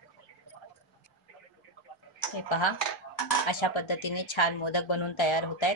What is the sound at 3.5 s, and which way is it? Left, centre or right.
Speech, left.